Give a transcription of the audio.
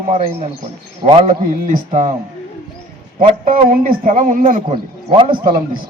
అయింది అనుకోండి, వాళ్లకు ఇల్లు ఇస్తాం. పట్టా ఉండి స్థలం ఉందనుకోండి, వాళ్ళు స్థలం తీసుకో.